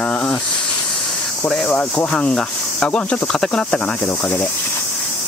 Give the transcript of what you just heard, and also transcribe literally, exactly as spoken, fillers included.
ます。これはご飯が、あ、ご飯ちょっと硬くなったかな、けどおかげで。